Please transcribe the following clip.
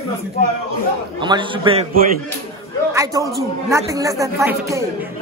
How much did you pay, boy? I told you, nothing less than 5K.